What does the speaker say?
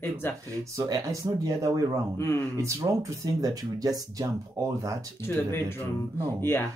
Exactly. So it's not the other way around. It's wrong to think that you just jump all that into the bedroom. No. Yeah.